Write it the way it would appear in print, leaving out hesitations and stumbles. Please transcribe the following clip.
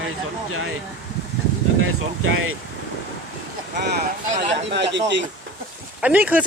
สนใจ ท่านใดสนใจ ถ้าอยากได้จริง อันนี้คือ